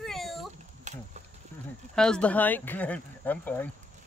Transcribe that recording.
How's the hike? I'm fine.